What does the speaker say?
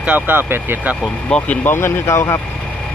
9987 ครับผมบ่ขึ้นบ่เงินคือเก่าครับ